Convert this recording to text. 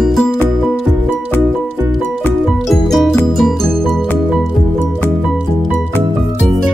(no speech)